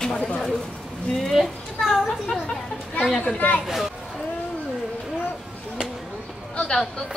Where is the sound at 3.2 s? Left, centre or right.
Left.